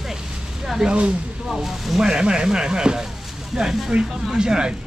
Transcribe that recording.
对，莫来，莫来，莫来，莫来，来，这堆堆下来。